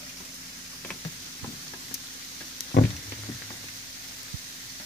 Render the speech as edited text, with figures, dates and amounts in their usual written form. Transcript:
(no speech)